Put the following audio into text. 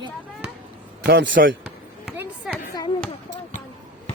Tamam say. Deniz sen saymıyorsun.